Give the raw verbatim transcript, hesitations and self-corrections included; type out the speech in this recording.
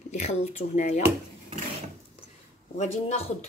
اللي خلطته هنايا، وغادي ناخذ.